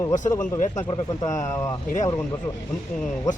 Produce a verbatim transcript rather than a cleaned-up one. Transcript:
ವರ್ಷದ ಒಂದು ವೇತನ ಕೊಡಬೇಕು ಅಂತ ಇದೆ. ಅವರು ಒಂದು ವರ್ಷ ಒಂದು ವರ್ಷ.